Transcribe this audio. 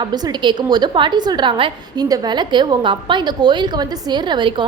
அப்படின்னு சொல்லிட்டு கேட்கும்போது பாட்டி சொல்கிறாங்க, இந்த விளக்கு உங்கள் அப்பா இந்த கோயிலுக்கு வந்து சேர்ற வரைக்கும்.